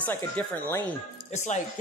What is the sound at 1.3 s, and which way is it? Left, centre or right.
Speech, left.